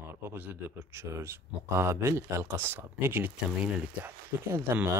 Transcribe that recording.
Opposite the butcher's، مقابل القصاب. نجي للتمرين اللي تحت. Look at the map.